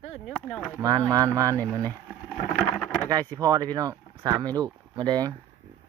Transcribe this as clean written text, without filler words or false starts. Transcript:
ตื้นอยู่พี่น้องเอ้ย มานมานมานนี่มึงนี่ ใกล้ๆสิพอเลยพี่น้องสามไม่ลูกมาแดง